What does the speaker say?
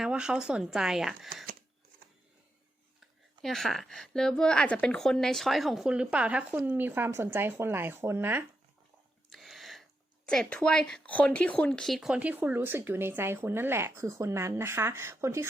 ว่าเขาสนใจอะ่ะ เนี่ยค่ะ Lover อาจจะเป็นคนใน choice ของคุณหรือเปล่า ถ้าคุณมีความสนใจคนหลายคนนะ เจ็ดถ้วยคนที่คุณคิดคนที่คุณรู้สึกอยู่ในใจคุณนั่นแหละ คือคนนั้นนะคะ คนที่